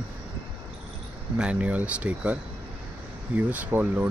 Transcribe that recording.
Manual sticker used for loading.